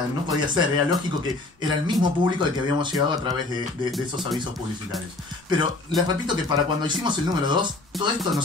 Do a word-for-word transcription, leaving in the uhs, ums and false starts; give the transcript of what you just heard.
No podía ser, era lógico que era el mismo público al que habíamos llegado a través de, de, de esos avisos publicitarios. Pero les repito que para cuando hicimos el número dos, todo esto nos